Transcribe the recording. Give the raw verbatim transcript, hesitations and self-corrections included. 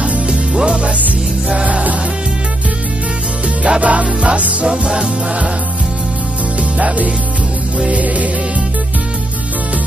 Wobasinga laba maaso mama, laba entumbwe.